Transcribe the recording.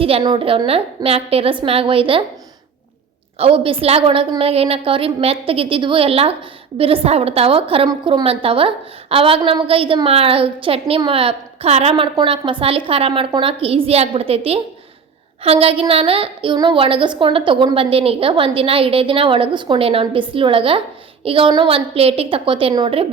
ನೋಡ್ರಿ ಅವನ್ನ ಮ್ಯಾಗ ಟೆರಸ್ ಮ್ಯಾಗ ಒಯ್ದು. ಅವು ಬಿಸ್ಲಾಗ ಒಣಗಿದ ಮ್ಯಾಗ ಏನಾಕ್ಕವ್ರಿ, ಮೆತ್ತಗಿದ್ದಿದ್ವು ಎಲ್ಲ ಬಿರುಸಾಗ್ಬಿಡ್ತಾವೆ, ಕರುಮ್ ಕುರುಮ್ ಅಂತಾವ. ಅವಾಗ ನಮ್ಗೆ ಇದು ಚಟ್ನಿ ಖಾರ ಮಾಡ್ಕೊಳಕ್ಕೆ, ಮಸಾಲೆ ಖಾರ ಮಾಡ್ಕೊಳಕ್ಕೆ ಈಸಿ ಆಗಿಬಿಡ್ತೈತಿ. ಹಾಗಾಗಿ ನಾನು ಇವನ್ನ ಒಣಗಿಸ್ಕೊಂಡು ತೊಗೊಂಡು ಬಂದೇನಿ. ಈಗ ಒಂದಿನ ಇಡೀ ದಿನ ಒಣಗಿಸ್ಕೊಂಡೆ ನಾನು ಬಿಸಿಲೊಳಗೆ. ಈಗ ಅವನು ಒಂದು ಪ್ಲೇಟಿಗೆ ತಕ್ಕೋತೇನೆ ನೋಡ್ರಿ.